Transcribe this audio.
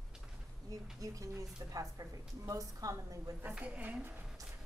You can use the past perfect most commonly with the At the end.